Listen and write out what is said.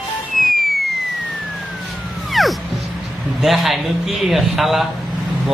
দেখাইলো কি শালা।